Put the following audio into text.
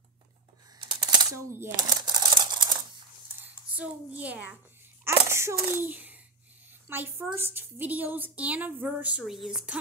So yeah. Actually, my first video's anniversary is coming.